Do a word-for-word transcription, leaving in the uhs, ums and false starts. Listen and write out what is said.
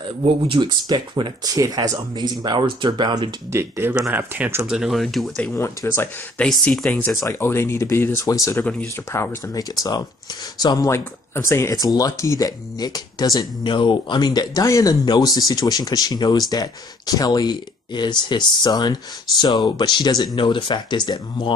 What would you expect when a kid has amazing powers? They're bound to, they're gonna have tantrums and they're gonna do what they want to. It's like they see things as like, oh, they need to be this way, so they're gonna use their powers to make it so. So I'm like, I'm saying it's lucky that Nick doesn't know. I mean, that Diana knows the situation 'cause she knows that Kelly is his son. So, but she doesn't know the fact is that mom